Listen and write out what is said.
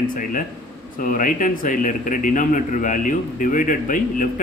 சைடில். So right hand சைடில் இருக்கிற denominator value divided by left.